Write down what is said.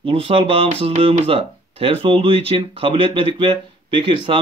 Ulusal bağımsızlığımıza ters olduğu için kabul etmedik ve Bekir Sami